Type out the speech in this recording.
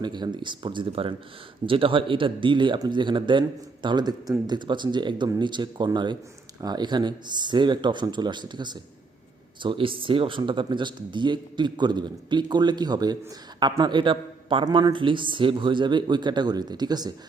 এখান থেকে স্পোর্টস দিতে পারেন। যেটা হয়, এটা দিলে আপনি যদি এখানে দেন তাহলে দেখতে পাচ্ছেন যে একদম নিচে কর্নারে এখানে সেভ একটা অপশন চলে আসছে, ঠিক আছে। সো এই সেভ অপশনটাতে আপনি জাস্ট দিয়ে ক্লিক করে দিবেন। ক্লিক করলে কি হবে, আপনার এটা পার্মানেন্টলি সেভ হয়ে যাবে ওই ক্যাটাগরিতে, ঠিক আছে।